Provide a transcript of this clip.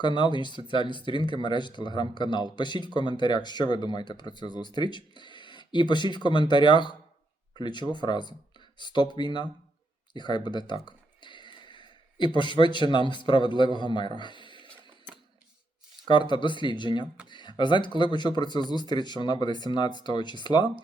канал, інші соціальні сторінки, мережі, телеграм-канал. Пишіть в коментарях, що ви думаєте про цю зустріч. І пишіть в коментарях ключову фразу: "Стоп війна", і хай буде так. І пошвидше нам справедливого миру. Карта дослідження. Ви знаєте, коли почув про цю зустріч, що вона буде 17 числа,